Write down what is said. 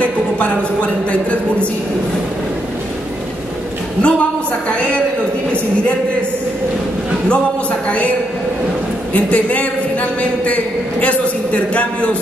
Como para los 43 municipios. No vamos a caer en los dimes y diretes, no vamos a caer en tener finalmente esos intercambios.